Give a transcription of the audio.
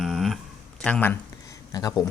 ช่างมัน นะครับผม